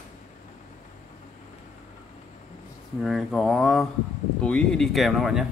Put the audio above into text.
Có túi đi kèm đó các bạn nhé.